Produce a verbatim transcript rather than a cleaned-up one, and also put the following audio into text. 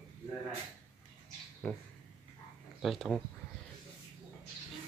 Đây thống.